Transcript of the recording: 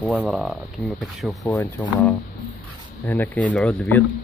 راه كما كتشوفوا أنتم راه هنا كاين العود الأبيض.